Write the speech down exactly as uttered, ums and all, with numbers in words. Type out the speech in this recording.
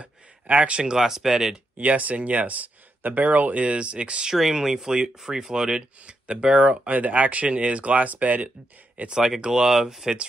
Action glass bedded, yes and yes. The barrel is extremely free floated. The barrel, uh, the action is glass bedded. It's like a glove, fits